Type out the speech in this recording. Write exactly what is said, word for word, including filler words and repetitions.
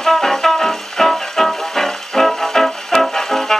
(no speech)